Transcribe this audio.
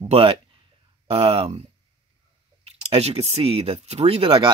But as you can see, the three that I got